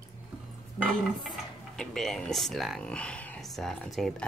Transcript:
Beans. Beans lang. Sa.